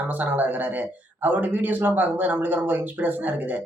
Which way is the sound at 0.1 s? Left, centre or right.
Right.